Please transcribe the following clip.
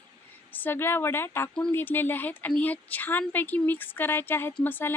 सगळ्या वड्या टाकून घेतलेल्या आहेत आणि ह्या छानपैकी मिक्स करायच्या आहेत मसाल्या.